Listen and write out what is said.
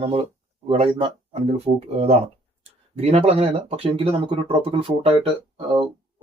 നമ്മൾ വിളയുന്ന അല്ലെങ്കിൽ ഫ്രൂട്ട് ഇതാണ്. ഗ്രീൻ ആപ്പിൾ അങ്ങനെയല്ല, പക്ഷേ എങ്കിലും നമുക്കൊരു ട്രോപ്പിക്കൽ ഫ്രൂട്ടായിട്ട്.